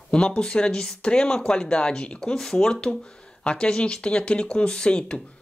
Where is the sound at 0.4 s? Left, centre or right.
Left.